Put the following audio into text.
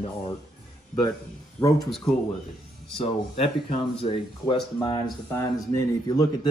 Art, but Roach was cool with it. So that becomes a quest of mine, is to find as many. If you look at